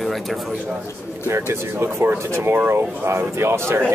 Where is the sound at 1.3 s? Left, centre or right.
Right.